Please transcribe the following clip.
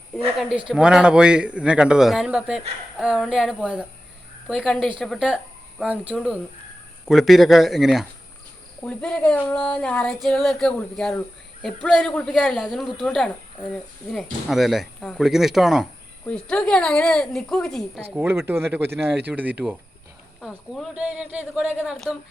ഇതിനെ കണ്ട് ഇഷ്ടപ്പെട്ട മോനാണോ പോയി ഇതിനെ കണ്ടത്? ഞാനും പപ്പയും കൊണ്ടാണ് പോയത്. പോയി കണ്ട് ഇഷ്ടപ്പെട്ട് വാങ്ങിച്ചുകൊണ്ട് വന്നു. കുളിപ്പീരൊക്കെ എങ്ങനെയാ? കുളിപ്പിലൊക്കെ നമ്മൾ ഞായറാഴ്ചകളിലൊക്കെ കുളിപ്പിക്കാറുള്ളൂ. എപ്പോഴും അതിന് കുളിപ്പിക്കാറില്ല, അതിനും ബുദ്ധിമുട്ടാണ് അതിന് ഇതിനെ. അതെ അല്ലേ? കുളിക്കുന്ന ഇഷ്ടമാണോ? ഇഷ്ടമൊക്കെയാണ്, അങ്ങനെ നിൽക്കുകയൊക്കെ ചെയ്യും. സ്കൂൾ വിട്ട് വന്നിട്ട് കൊച്ചിനെ അഴിച്ചു വിട്ട് തീറ്റുവോ? ആ, സ്കൂൾ വിട്ട് കഴിഞ്ഞിട്ട് ഇത് കൂടെയൊക്കെ നടത്തും.